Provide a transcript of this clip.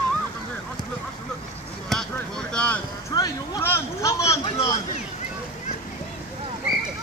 Back, well done. Trey, you're Blonde, come on, Blonde.